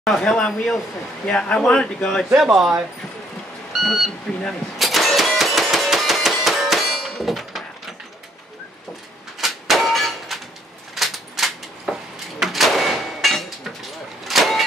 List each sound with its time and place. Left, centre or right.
0.0 s speech: centre
1.2 s a man's voice: centre
2.3 s speech: centre
3.8 s speech: centre
4.7 s clang: centre
9.4 s a sound: centre